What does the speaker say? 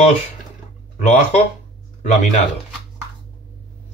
Los ajos laminados.